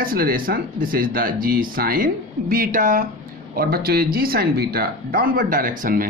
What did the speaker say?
Acceleration, this is the g sin beta. और बच्चों ये g sin beta downward direction में।